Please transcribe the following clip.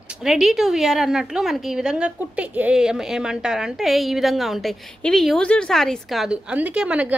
Ready to wear అన్నట్లు మనకి ఈ విధంగా కుట్టి ఏమంటారంటే ఈ విధంగా ఉంటాయి. ఇవి యూజ్డ్ సారీస్ కాదు, అందుకే మనకు.